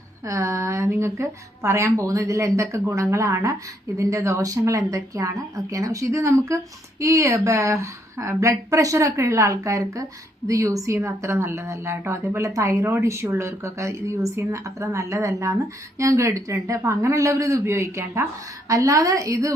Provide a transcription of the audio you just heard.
നിങ്ങൾക്ക് പറയാൻ പോകുന്നത്. ഇതിൽ എന്തൊക്കെ ഗുണങ്ങളാണ്, ഇതിൻ്റെ ദോഷങ്ങൾ എന്തൊക്കെയാണ് ഒക്കെയാണ്. പക്ഷെ ഇത് നമുക്ക് ഈ ബ്ലഡ് പ്രഷറൊക്കെ ഉള്ള ആൾക്കാർക്ക് ഇത് യൂസ് ചെയ്യുന്ന അത്ര നല്ലതല്ല കേട്ടോ. അതേപോലെ തൈറോയ്ഡ് ഇഷ്യൂ ഉള്ളവർക്കൊക്കെ ഇത് യൂസ് ചെയ്യുന്ന അത്ര നല്ലതല്ല എന്ന് ഞാൻ കേട്ടിട്ടുണ്ട്. അപ്പം അങ്ങനെയുള്ളവർ ഇത് ഉപയോഗിക്കേണ്ട. അല്ലാതെ ഇത്